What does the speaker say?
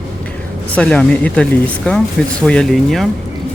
Салямі італійська від "Своя лінія".